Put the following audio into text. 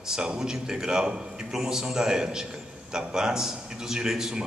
Saúde integral e promoção da ética, da paz e dos direitos humanos.